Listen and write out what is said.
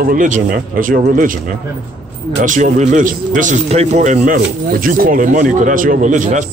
Religion, man. That's your religion, man. That's your religion. This is paper and metal, but you call it money because that's your religion. That's